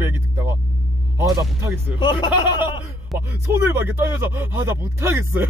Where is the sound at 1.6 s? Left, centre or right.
Centre.